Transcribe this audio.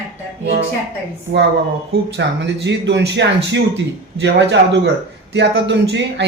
128. वा वा वा, खूप छान. म्हणजे जी 280 होती जेवायच्या अगोदर, ती आता तुमची.